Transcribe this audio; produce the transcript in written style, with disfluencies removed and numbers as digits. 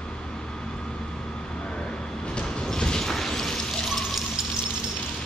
All right.